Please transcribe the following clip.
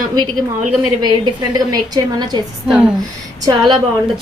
వీటికి మామూలుగా మీరు డిఫరెంట్ గా మేక్ చేయమన్నా చేసిస్తాను. చాలా బాగుంటుంది.